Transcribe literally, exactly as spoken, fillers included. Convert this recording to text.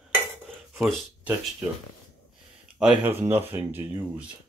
For texture, I have nothing to use.